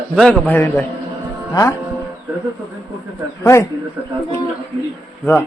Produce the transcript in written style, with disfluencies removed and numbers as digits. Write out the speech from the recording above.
जा का बाहेर जाय. हा होय, जा.